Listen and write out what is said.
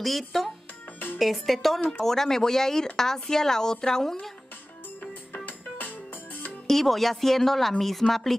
Este tono. Ahora me voy a ir hacia la otra uña y voy haciendo la misma aplicación.